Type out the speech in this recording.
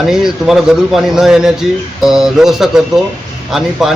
आणि तुम्हाला गढूळ पाणी न येण्याची व्यवस्था करतो आणि पाणी.